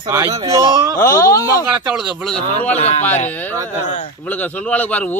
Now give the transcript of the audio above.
ஐயோ, குடும்பம் கலைச்சவளுக்கு இவளுக்கு சொல்லுவாளுங்க பாரு, இவளுக்கு சொல்லுவாளுங்க பாரு.